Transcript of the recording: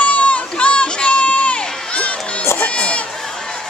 Congress!